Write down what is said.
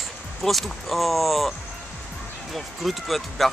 Просто в крюто, което бях.